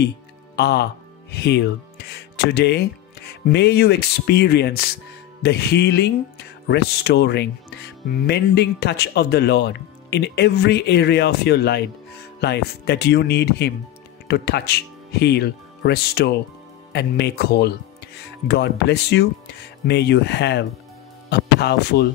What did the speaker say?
are healed. Today, may you experience the healing, restoring, mending touch of the Lord in every area of your life that you need Him to touch, heal, restore, and make whole. God bless you. May you have a powerful